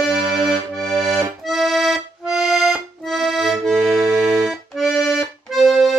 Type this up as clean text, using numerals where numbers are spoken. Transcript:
(no speech)